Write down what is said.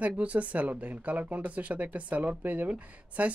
থাকবে হচ্ছে স্যালোয়ার। দেখেন কালার কন্ট্রাস্টের সাথে একটা স্যালোয়ার পেয়ে যাবেন। সাইজ।